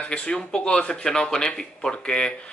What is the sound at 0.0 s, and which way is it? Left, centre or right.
Speech, centre.